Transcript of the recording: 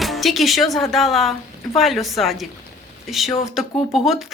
Тільки що згадала Валю Садік, що в таку погоду.